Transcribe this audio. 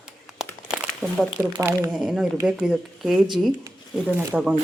90 ರೂಪಾಯಿ ಏನೋ ಇರಬೇಕು ಇದು ಕೆಜಿ. ಇದನ್ನು ತಗೊಂಡೆ.